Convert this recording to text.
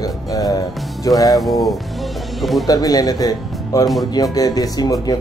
जो है वो कबूतर भी लेने थे और मुर्गियों के, देसी मुर्गियों।